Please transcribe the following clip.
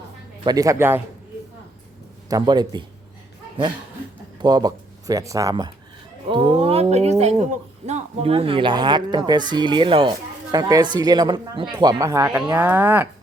สวัสดีครับยาย จำบ่ได้ติ นะ พ่อบักแฝดสามอ่ะ โอ้ไปอยู่ใส่คือบ่เนาะบ่ อยู่นี่ล่ะตั้งแต่ซีเรียนแล้วตั้งแต่ซีเรียนแล้วมันขวบมาหากันยาก